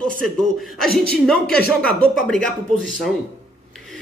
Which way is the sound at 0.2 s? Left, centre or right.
Centre.